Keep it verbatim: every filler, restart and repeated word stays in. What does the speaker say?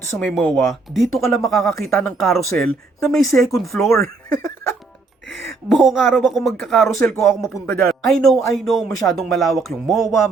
Sa may M O A, dito ka lang makakakita ng carousel na may second floor. Buong araw ako magka-carousel kung ako mapunta dyan. I know, I know, masyadong malawak yung M O A.